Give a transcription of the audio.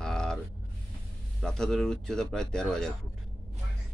আর রাতাদুলের উচ্চতা প্রায় 13,000 ফুট।